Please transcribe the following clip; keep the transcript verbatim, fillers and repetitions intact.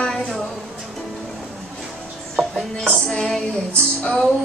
When they say it's over.